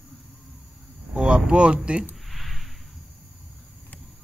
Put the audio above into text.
O aporte.